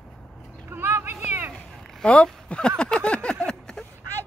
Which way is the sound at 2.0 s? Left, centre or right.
Centre.